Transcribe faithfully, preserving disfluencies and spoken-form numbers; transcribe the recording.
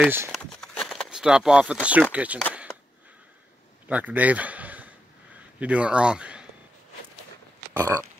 Stop off at the soup kitchen. Doctor Dave, you're doing it wrong. Uh.